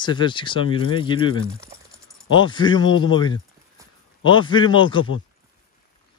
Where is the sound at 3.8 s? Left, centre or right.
Centre.